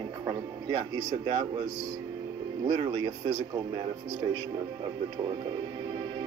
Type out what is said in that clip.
Incredible. Yeah, he said that was literally a physical manifestation of the Torah code.